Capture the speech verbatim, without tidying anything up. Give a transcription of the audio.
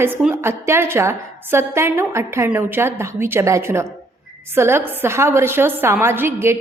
High school अत्याळच्या सत्त्याण्णव अठ्ठ्याण्णवच्या दहावीच्या बॅचनं. सलग सहा वर्ष सामाजिक गेट.